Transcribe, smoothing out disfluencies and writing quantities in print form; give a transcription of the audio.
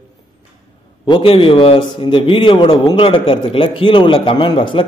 Okay viewers, இந்த வீடியோவோட உங்களோட கருத்துக்களை கீழே உள்ள கமெண்ட் பாக்ஸில்.